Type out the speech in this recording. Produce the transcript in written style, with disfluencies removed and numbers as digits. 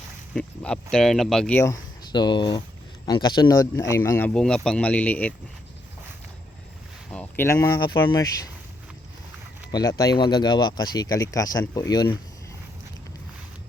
After na bagyo. So ang kasunod ay mga bunga pang maliliit. Okay lang mga ka-farmers. Wala tayong magagawa kasi kalikasan po yun.